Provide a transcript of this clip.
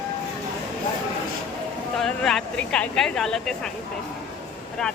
तर रात्री काय काय झालं ते सांगते.